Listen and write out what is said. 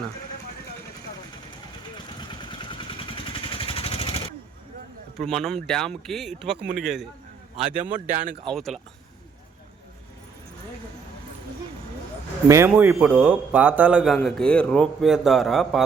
ఇప్పుడు మనం డ్యామ్కి ఇటుపక్క మునిగేది, అదేమో డ్యామ్కి అవతల. మేము ఇప్పుడు పాతాళ గంగకి రోప్వే ద్వారా.